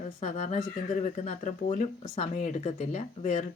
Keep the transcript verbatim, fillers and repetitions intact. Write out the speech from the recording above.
സാധാരണ ചിക്കൻ കറി വെക്കുന്ന അത്ര പോലും സമയം എടുക്കത്തില്ല. വേറിട്ട.